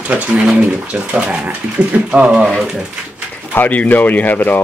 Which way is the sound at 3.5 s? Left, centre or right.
Left.